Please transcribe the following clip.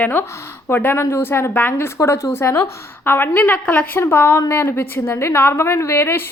వడ్డానం చూశాను, బ్యాంగిల్స్ కూడా చూశాను. అవన్నీ నాకు కలెక్షన్ బాగున్నాయి అనిపించిందండి. నార్మల్గా నేను వేరే